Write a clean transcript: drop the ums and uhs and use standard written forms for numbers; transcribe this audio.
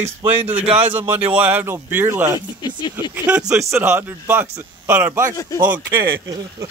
Explain to the guys on Monday why I have no beer left. Because I said $100. $100? Okay.